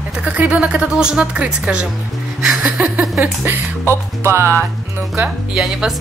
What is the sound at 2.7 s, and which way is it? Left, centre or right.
Speech, centre.